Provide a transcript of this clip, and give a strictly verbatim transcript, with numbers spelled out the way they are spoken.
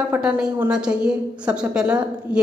फटा नहीं होना चाहिए। सबसे पहला ये।